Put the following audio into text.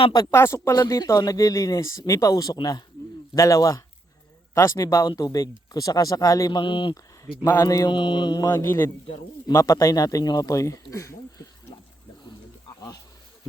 Ang pagpasok pala dito, naglilinis, may pausok na. Dalawa. Tapos may baon tubig. Kung sakasakali mang maano yung mga gilid, mapatay natin yung apoy.